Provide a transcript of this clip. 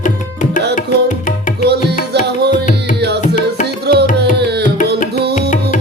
এখন কলিজা হইয়াছে ছিদ্র রে বন্ধু।